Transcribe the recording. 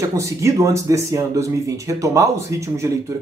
Tinha conseguido antes desse ano, 2020, retomar os ritmos de leitura.